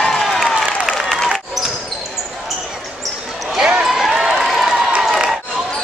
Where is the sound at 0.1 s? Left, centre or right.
Centre.